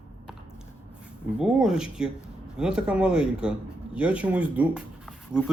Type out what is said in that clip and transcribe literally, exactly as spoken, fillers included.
Божечки, вона така маленька. Я чомусь ду... Ви.